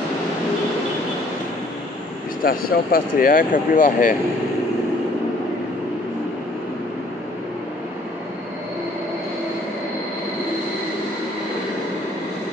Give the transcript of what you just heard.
Estação Patriarca Vila Ré.